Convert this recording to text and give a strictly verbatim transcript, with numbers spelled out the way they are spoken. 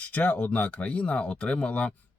Ще одна країна отримала.